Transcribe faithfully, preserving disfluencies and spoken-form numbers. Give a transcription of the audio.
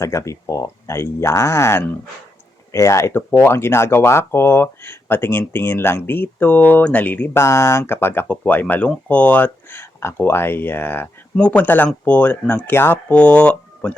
Sa gabi po. Ayan. Kaya ito po ang ginagawa ko, patingin-tingin lang dito, nalilibang kapag ako po ay malungkot, ako ay uh, pumupunta lang po ng Quiapo, punta.